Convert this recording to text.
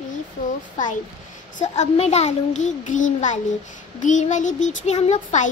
3 4 5। सो अब मैं डालूँगी ग्रीन वाली। ग्रीन वाली बीड्स भी हम लोग 5।